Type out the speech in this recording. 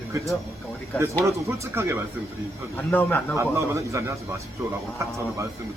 거죠? 그러니까 어디까지. 근데 저는 좀 솔직하게 말씀드리는 편이에요. 안 나오면 안 나올 것 같다. 안 나오면 이사님 하지 마십시오라고 딱 저는 말씀을.